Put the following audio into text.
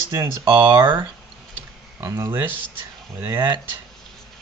Pistons are on the list. Where they at?